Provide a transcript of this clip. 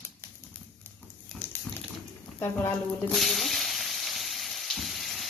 তারপর আলুগুলো দিয়ে দিলাম।